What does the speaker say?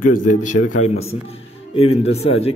Gözleri dışarı kaymasın. Evinde sadece